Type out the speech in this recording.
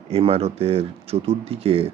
ইমারতের চতুর্দিকে।